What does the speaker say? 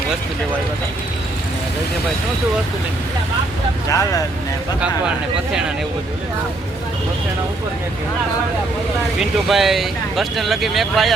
વસ્તુ લેવા આવ્યા હતા. અને જયદેવભાઈ, શું શું વસ્તુ લીધી? ઝાલર ને કાપડ ને પથેણા ને એવું બધું. પથેણા ઉપર મેં પિન્ટુભાઈ બસ સ્ટેન્ડ લગી મેકવા આવ્યા.